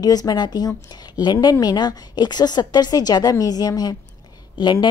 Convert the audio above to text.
Videos बनाती हूँ। London में ना 170 से ज़्यादा म्यूज़ियम है। लंदन।